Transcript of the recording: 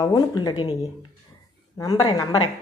பவுனு புள்ளடி நீ. நம்புறேன் நம்புறேன்.